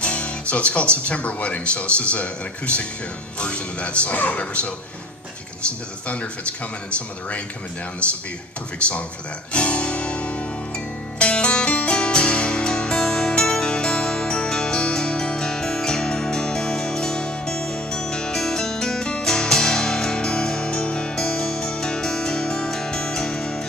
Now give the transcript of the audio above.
So it's called September Wedding. So this is an acoustic version of that song, whatever. So if you can listen to the thunder if it's coming and some of the rain coming down, this will be a perfect song for that.